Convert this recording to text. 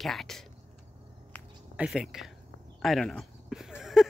Cat. I think. I don't know.